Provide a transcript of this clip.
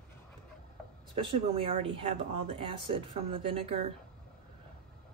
Especially when we already have all the acid from the vinegar.